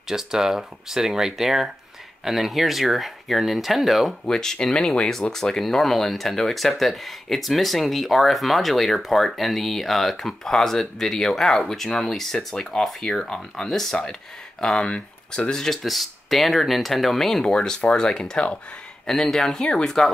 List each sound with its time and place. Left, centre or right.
0.1 s speech: centre
4.3 s speech: centre
17.5 s speech: centre